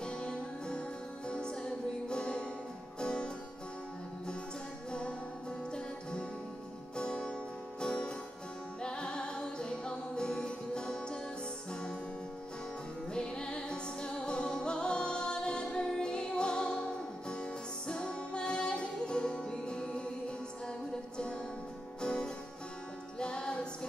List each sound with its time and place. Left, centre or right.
0.0 s music: left
7.0 s music: left
13.1 s music: left
22.0 s music: left